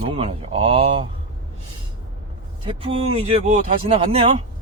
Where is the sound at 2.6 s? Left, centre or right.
Right.